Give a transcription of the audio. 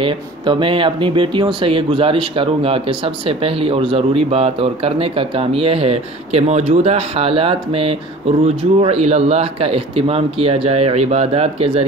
तो मैं अपनी बेटियों से ये गुजारिश करूँगा कि सबसे पहली और ज़रूरी बात और करने का काम यह है कि मौजूदा हालात में रुजू इलल्लाह का एहतिमाम किया जाए, इबादत के ज़रिए।